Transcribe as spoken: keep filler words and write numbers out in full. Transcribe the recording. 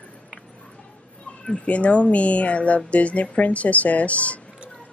If you know me, I love Disney princesses.